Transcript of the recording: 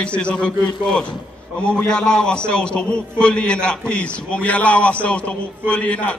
Of a good God. And when we allow ourselves to walk fully in that peace, when we allow ourselves to walk fully in that